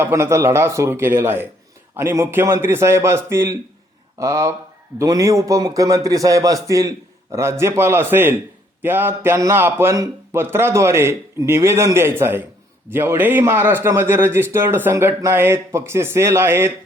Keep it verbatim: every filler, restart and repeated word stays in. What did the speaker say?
आपण आता लढा सुरू केलेला आहे आणि मुख्यमंत्री साहेब असतील, अ, दोन्ही उपमुख्यमंत्री साहेब असतील, राज्यपाल असेल, त्या त्यांना आपण पत्राद्वारे निवेदन द्यायचं आहे. जेवढेही महाराष्ट्रामध्ये रजिस्टर्ड संघटना आहेत, पक्ष सेल आहेत.